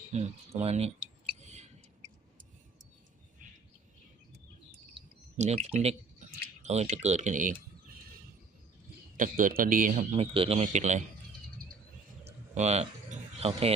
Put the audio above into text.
ประมาณนี้ เล็กเล็ก เขาก็จะเกิดขึ้นเอง ถ้าเกิดก็ดีนะครับ ไม่เกิดก็ไม่เป็นไร เพราะว่าเขาแค่